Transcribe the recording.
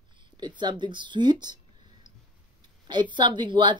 It's something sweet. It's something worth.